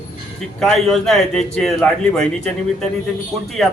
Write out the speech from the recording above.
की काय योजना आहे त्यांची, लाडली बहिणीच्या निमित्ताने त्यांनी कोणती यात्रा.